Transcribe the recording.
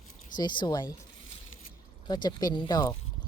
สวยๆ ก็จะเป็นดอก